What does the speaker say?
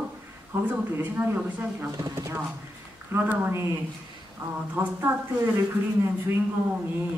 거기서부터 이제 시나리오가 시작이 되었거든요. 그러다 보니 더 스타트를 그리는 주인공이